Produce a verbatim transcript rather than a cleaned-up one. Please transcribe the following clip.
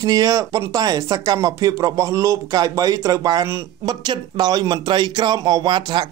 គ្នា ប៉ុន្តែសកម្មភាពរបស់លោកផ្កាយបីត្រូវបានបិទជិតដោយមន្ត្រីក្រោមឱវាទសហ